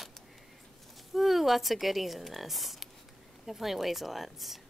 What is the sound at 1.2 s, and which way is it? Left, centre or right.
Speech, centre.